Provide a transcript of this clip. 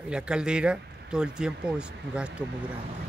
La caldera todo el tiempo es un gasto muy grande.